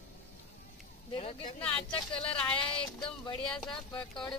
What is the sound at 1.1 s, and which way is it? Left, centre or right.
Speech, centre.